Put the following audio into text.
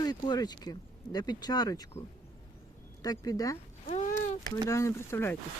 Корочки, да під чарочку. Так піде? Ви навіть не представляєте.